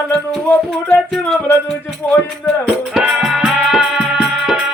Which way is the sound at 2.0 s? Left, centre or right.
Left.